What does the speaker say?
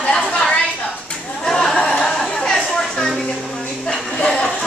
That's about right, though. You've had more time to get the money.